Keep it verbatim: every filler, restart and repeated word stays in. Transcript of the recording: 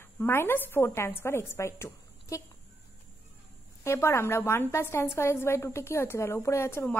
minus four tan square x by two ঠিক এরপর আমরা one plus tan square x by টুটি কি হচ্ছে তাহলে উপরে যাচ্ছে।